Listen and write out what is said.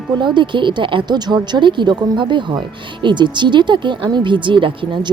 পোলাও দেখে এটা এত ঝরঝরে কীরকমভাবে হয়। এই যে চিড়েটাকে আমি ভিজিয়ে রাখি না।